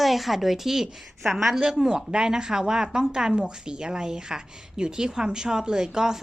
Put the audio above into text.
เลยค่ะ โดยที่สามารถเลือกหมวกได้นะคะว่าต้องการหมวกสีอะไรค่ะ อยู่ที่ความชอบเลยก็